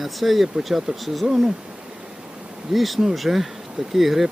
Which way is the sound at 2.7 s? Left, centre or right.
Centre.